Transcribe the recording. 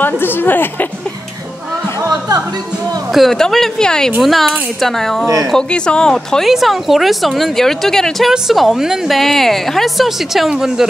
만드시네. 아, 맞다. 그리고 그 WPI 문항 있잖아요. 네. 거기서 더 이상 고를 수 없는 12개를 채울 수가 없는데 할 수 없이 채운 분들은.